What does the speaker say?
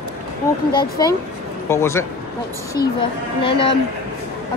Walking Dead thing. What was it? Like Shiva. And then I